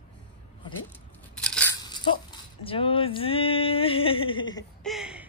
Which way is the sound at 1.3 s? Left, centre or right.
Centre.